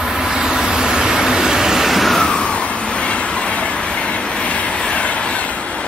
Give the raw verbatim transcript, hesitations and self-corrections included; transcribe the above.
(no speech)